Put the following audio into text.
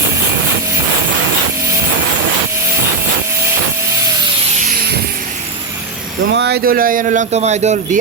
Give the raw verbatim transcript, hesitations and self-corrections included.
So mga idol, ay ano lang to mga idol, D.